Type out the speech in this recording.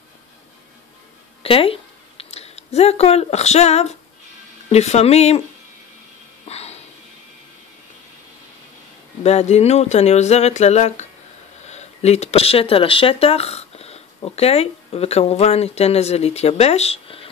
אוקיי? זה הכל. עכשיו, לפעמים בעדינות אני עוזרת ללק להתפשט על השטח, אוקיי? וכמובן ניתן לזה להתייבש.